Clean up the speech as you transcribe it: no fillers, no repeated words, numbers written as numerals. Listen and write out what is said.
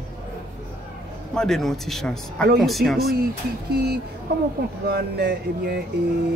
Mande nou yon ti chans ak konsyans. Alò, Youri, kòman w konprann, ebyen,